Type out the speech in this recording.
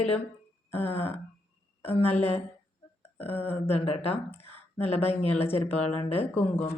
ഇതിലും നല്ല ഇതുണ്ട് കേട്ടോ. നല്ല ഭംഗിയുള്ള ചെരുപ്പുകളുണ്ട്. കുങ്കുമം.